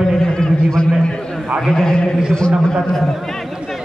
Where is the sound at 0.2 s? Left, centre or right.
Centre.